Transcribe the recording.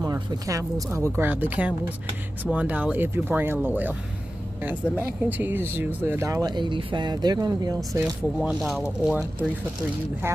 For Campbell's, I would grab the Campbell's. It's $1 if you're brand loyal. As the mac and cheese is usually $1.85, they're going to be on sale for $1 or 3 for 3. You have